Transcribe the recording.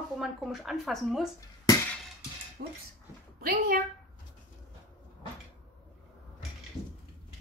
Wo man komisch anfassen muss. Ups. Bring her!